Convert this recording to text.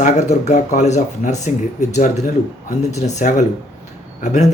Sagar Durga college of nursing విద్యార్థినులు అందించిన సేవలు అభినందన.